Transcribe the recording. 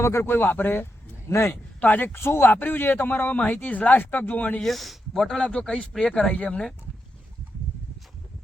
વગર કોઈ વાપરે નહીં. તો આજે શું વાપર્યું છે એ તમારે હવે માહિતી લાસ્ટ તક જોવાની છે. બોટલ આપજો, કઈ સ્પ્રે કરાઈ છે એમને.